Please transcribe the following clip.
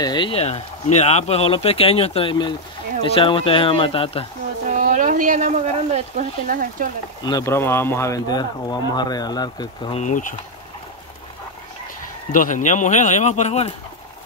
Ella. Mira, pues solo pequeños me echaron ustedes en la matata. Nosotros los días andamos agarrando de cosas tenazas cholas. No es broma, vamos a vender o vamos a regalar, que son muchos. Dos teníamos mujeres, ahí va para afuera.